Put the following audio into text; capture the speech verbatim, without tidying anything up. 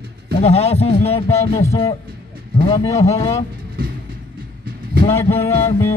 And the house is led by Mister Romeo Horo, flag bearer.